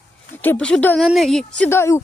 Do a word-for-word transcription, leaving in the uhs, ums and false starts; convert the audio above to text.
Треба сюди на неї, сідаю.